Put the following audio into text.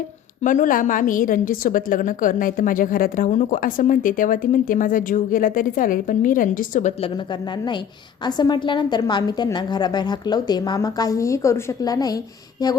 मनूला मामी रणजितसोबत लग्न कर, नाही तर माझ्या घरात राहू नको असं म्हणते. तेव्हा ती म्हणते, माझा जीव गेला तरी चालेल, पण मी रणजितसोबत लग्न करणार नाही असं म्हटल्यानंतर मामी त्यांना घराबाहेर हाकलवते. मामा काहीही करू शकला नाही. ह्या.